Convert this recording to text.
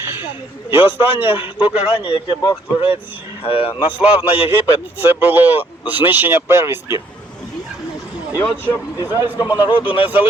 І останнє покарання, яке Бог Творець наслав на Єгипет, це було знищення первістків. І от щоб ізраїльському народу не залишилося